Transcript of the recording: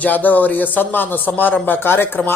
ಜಾಧವ್ ಅವರಿಗೆ ಸನ್ಮಾನ ಸಮಾರಂಭ ಕಾರ್ಯಕ್ರಮ.